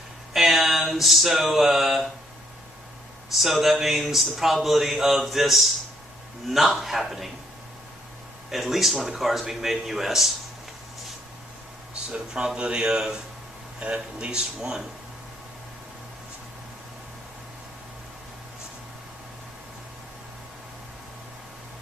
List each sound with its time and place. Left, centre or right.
0.3 s a sound: centre
3.3 s speech: centre
8.5 s speech: centre
11.9 s speech: right
13.8 s speech: right